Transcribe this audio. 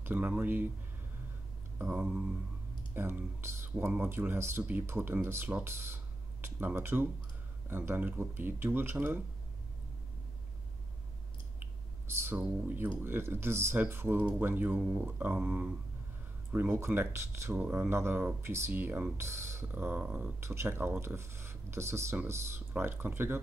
The memory, and one module has to be put in the slot number 2, and then it would be dual channel. So this is helpful when you remote connect to another PC and to check out if the system is right configured.